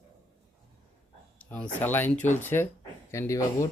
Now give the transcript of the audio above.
এখন স্যালাইন চলছে ক্যান্ডিবাবুর।